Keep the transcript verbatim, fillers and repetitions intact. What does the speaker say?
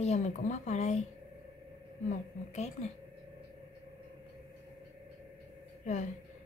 Bây giờ mình cũng móc vào đây một, một kép nè. Rồi.